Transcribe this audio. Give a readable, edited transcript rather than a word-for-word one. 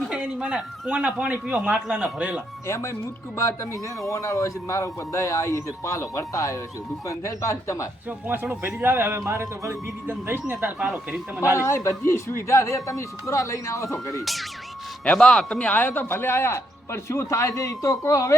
એની મને ઓના પાણી પીવો માટલાના ભરેલા. એમાંય મુટકુ બા, તમે છે ને ઓનાળો હશે તો મારા ઉપર દયા આવી છે, પાલો ભરતા આવ્યો છે. દુકાન છે ને પાછી તમારે. શું પોસણું ભરી જાવે? હવે મારે તો વળી બીજી દન જઈશ ને તાર પાલો ભરીને તમે લાલી. પણ આ બધી સુવિધા છે, તમે શુક્રા લઈને આવો છો ઘરે. હે બા, તમે આયા તો ભલે આયા, પણ શું થાય છે એ તો કહો હવે.